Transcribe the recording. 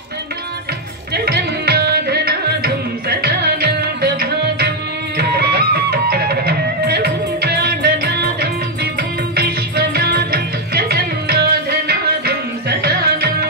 జగన్నాథనాథం సదానందభాగం ప్రభుం ప్రాణనాథం విభుం Viswanatham జగన్నాథనాథం Sadananda.